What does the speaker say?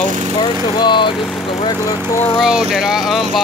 First of all, this is a regular Toro that I unboxed.